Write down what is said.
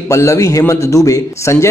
Pallavi Hemant Dubey, Sanjay.